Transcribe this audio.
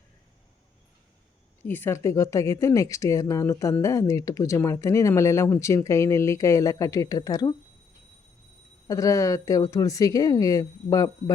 ಈ ಸರ್ತಿ ಗೊತ್ತಾಗೈತೆ, next year ನಾನು ತಂದು ಅದನ್ನ ಇಟ್ಟು ಪೂಜೆ ಮಾಡ್ತೇನೆ. ನಮ್ಮಲ್ಲೆಲ್ಲ ಹುಣ್ಸಿನ್ಕಾಯಿ, ನೆಲ್ಲಿಕಾಯಿ ಎಲ್ಲ ಕಟ್ಟಿಟ್ಟಿರ್ತಾರೆ. ಅದರ ತುಳಸಿಗೆ.